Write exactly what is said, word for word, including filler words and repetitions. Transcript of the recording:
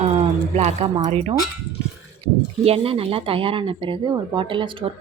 பிளாக்காக மாறிடும். எண்ணெய் நல்லா தயாரான பிறகு ஒரு பாட்டிலில் ஸ்டோர்.